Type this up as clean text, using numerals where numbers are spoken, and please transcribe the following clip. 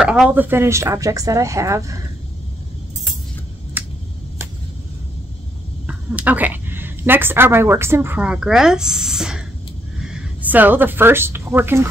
All the finished objects that I have. Okay, next are my works in progress. So the first work in